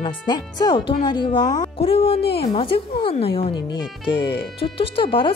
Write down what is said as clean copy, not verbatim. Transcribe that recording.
ますね。さあ、お隣はこれはね、混ぜご飯のように見えて、ちょっとしたバラ。